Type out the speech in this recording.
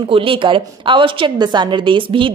को लेकर आवश्यक दिशा निर्देश भी।